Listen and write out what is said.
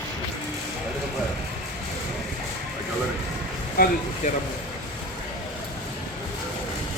അത്.